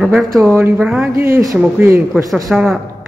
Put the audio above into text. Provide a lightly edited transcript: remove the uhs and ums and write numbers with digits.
Roberto Livraghi, siamo qui in questa sala.